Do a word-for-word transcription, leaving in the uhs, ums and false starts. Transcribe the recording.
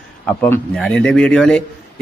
അപ്പം ഞാൻ എന്റെ വീഡിയോയിൽ.